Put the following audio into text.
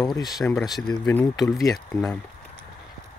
Sembra sia divenuto il Vietnam.